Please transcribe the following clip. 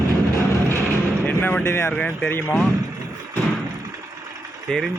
என்ன வண்டின்னு யாருக்குன்னு தெரியுமா? தெரிஞ்ச.